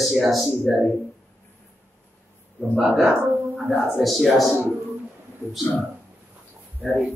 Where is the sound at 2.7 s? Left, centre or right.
Centre.